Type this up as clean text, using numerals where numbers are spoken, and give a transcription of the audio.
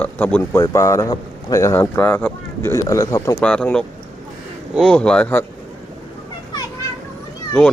ทำบุญปล่อยปลานะครับ ให้อาหารปลาครับเยอะแยะเลยครับทั้งปลาทั้งนก โอ้หลายครับ นู่น